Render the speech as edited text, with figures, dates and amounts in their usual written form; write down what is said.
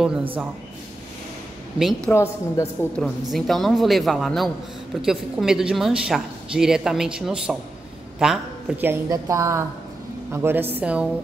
Ó. Bem próximo das poltronas. Então, não vou levar lá não, porque eu fico com medo de manchar diretamente no sol, tá? Porque ainda tá... Agora são